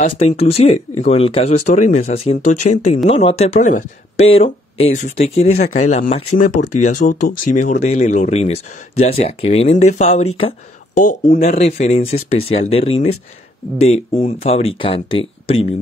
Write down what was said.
Hasta inclusive, con el caso de estos rines a 180 y no va a tener problemas. Pero si usted quiere sacarle la máxima deportividad a su auto, sí mejor déjele los rines, ya sea que vienen de fábrica o una referencia especial de rines de un fabricante premium.